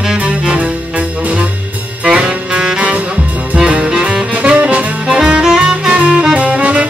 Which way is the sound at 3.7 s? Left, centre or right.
Right.